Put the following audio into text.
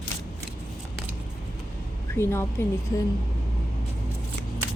Queen of Pentacles.